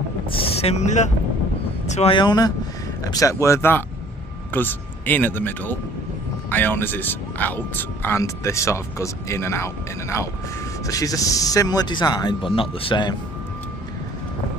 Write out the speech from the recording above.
Similar to Iona, except where that goes in at the middle, Iona's is out, and this sort of goes in and out, in and out. So she's a similar design, but not the same.